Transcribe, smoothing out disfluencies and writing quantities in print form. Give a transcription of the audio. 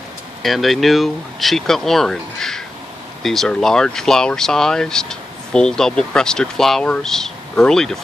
And a new Chica Orange. These are large flower sized, full double-crested flowers, early to